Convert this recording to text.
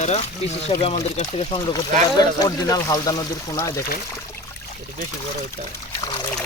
Piece হিসাবে আমাদের কাছ থেকে সংগ্রহ করতে পারবেন। অরিজিনাল হালদা নদীর পোনা দেখেন, একটু বেশি বড় এটা।